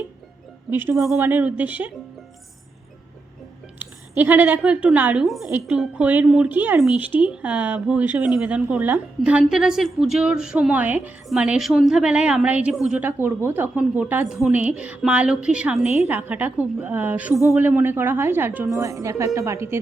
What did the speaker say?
বিষ্ণু ভগবানের উদ্দেশ্যে। এখানে দেখো একটু নাড়ু, একটু খইয়ের মুরকি আর মিষ্টি ভোগ হিসেবে নিবেদন করলাম। ধনতেরাসের পুজোর সময় মানে সন্ধ্যাবেলায় আমরা এই যে পুজোটা করব, তখন গোটা ধনে মা লক্ষ্মীর সামনে রাখাটা খুব শুভ বলে মনে করা হয়, যার জন্য দেখো একটা বাটিতে।